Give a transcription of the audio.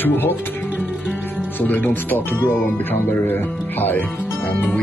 Too hot, so they don't start to grow and become very high and.